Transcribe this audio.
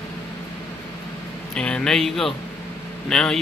And there you go. Now you